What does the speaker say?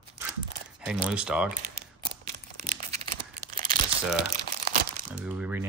Hang loose, dog. Maybe we rename.